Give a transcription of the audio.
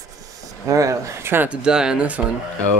All right, I'll try not to die on this one. Oh.